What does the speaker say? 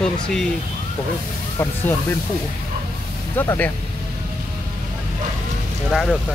Sơn xi của cái phần sườn bên phụ rất là đẹp, đã được.